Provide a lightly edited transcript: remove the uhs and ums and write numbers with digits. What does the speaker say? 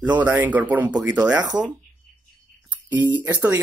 Luego también incorporo un poquito de ajo. Y esto,